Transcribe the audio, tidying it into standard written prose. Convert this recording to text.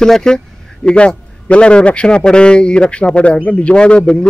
ಇಲಾಖೆ ಈಗ ಎಲ್ಲರೂ ರಕ್ಷಣಾ ಪಡೆ, ಈ ರಕ್ಷಣಾ ಪಡೆ ಅಂದರೆ ನಿಜವಾದ ಬೆಂಗಳೂರು.